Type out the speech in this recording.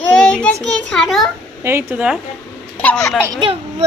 এটা কি ছাড়ো? এই তো দেখ কেমন লাগবে।